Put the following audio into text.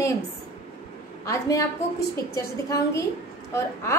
Names. आज मैं आपको कुछ पिक्चर्स दिखाऊंगी और आप।